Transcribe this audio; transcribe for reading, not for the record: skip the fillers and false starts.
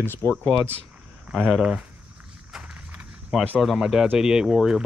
In sport quads, I had a, when I started on my dad's 88 Warrior.